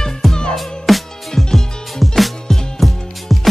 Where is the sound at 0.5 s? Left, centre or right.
Centre.